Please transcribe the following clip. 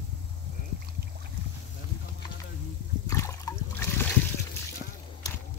Leva um camarada junto.